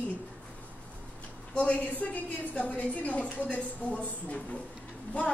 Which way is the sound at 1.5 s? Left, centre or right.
Left.